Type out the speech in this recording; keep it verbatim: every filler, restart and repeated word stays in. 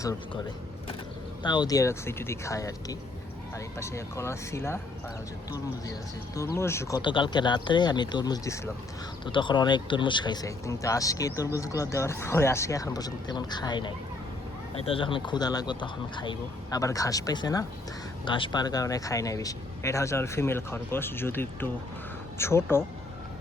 করে, তাও দিয়ে রাখছি যদি খায় আর কি। আর এই পাশে কলার শিলা আর হচ্ছে তরমুজ দিয়ে রাখছি। তরমুজ গতকালকে রাত্রে আমি তরমুজ দিছিলাম, তো তখন অনেক তরমুজ খাইছে, কিন্তু আজকে এই তরমুজগুলো দেওয়ার পরে আজকে এখন পর্যন্ত তেমন খাই নাই। হয়তো যখন ক্ষুধা লাগবে তখন খাইবো। আবার ঘাস পাইছে না, ঘাস পাওয়ার কারণে খাই নাই বেশি। এটা হচ্ছে আমার ফিমেল খরগোশ, যদি একটু ছোট।